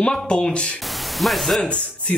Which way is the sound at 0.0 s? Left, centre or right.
Left.